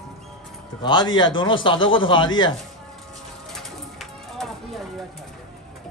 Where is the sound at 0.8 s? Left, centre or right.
Centre.